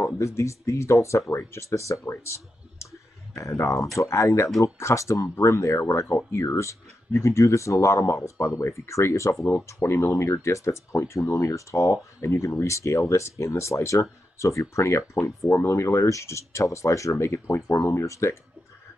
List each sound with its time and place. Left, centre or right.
0.2 s speech: left
17.8 s speech: left